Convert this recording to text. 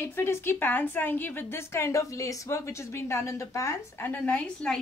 Fit इसकी pants आएंगी with this kind of lace work which has been done in the pants and a nice light.